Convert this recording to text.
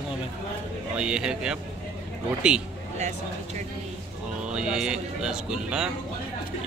और ये है क्या रोटी, लहसुन की चटनी, और ये रसगुल्ला।